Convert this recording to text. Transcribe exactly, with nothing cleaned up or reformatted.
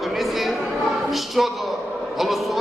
Комісії щодо голосування.